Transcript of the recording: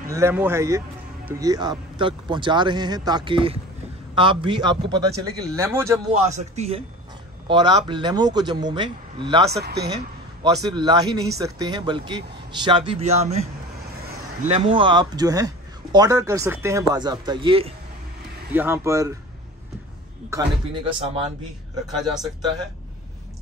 लेमो है ये, तो ये आप तक पहुंचा रहे हैं ताकि आप भी, आपको पता चले कि लेमो जम्मू आ सकती है और आप लेमो को जम्मू में ला सकते हैं। और सिर्फ ला ही नहीं सकते हैं बल्कि शादी ब्याह में लेमो आप जो है ऑर्डर कर सकते हैं बाज़ाब्ता। ये यहाँ पर खाने पीने का सामान भी रखा जा सकता है।